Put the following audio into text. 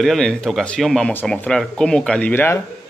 En esta ocasión vamos a mostrar cómo calibrar.